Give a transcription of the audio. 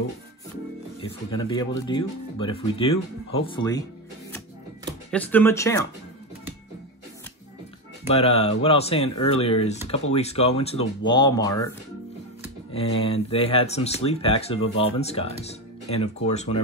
If we're gonna be able to do, but if we do, hopefully, it's the Machamp. But what I was saying earlier is a couple weeks ago, I went to the Walmart and they had some sleeve packs of Evolving Skies. And of course, whenever